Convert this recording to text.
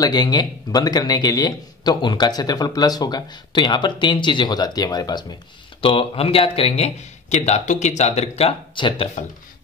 लगेंगे बंद करने के लिए तो उनका क्षेत्रफल प्लस होगा। तो यहाँ पर तीन चीजें हो जाती है हमारे पास में। तो हम ज्ञात करेंगे कि धातु की चादर का क्षेत्रफल।